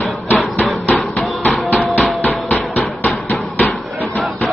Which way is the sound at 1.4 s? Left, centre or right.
Left.